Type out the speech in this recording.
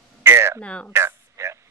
Yeah. No. Yeah.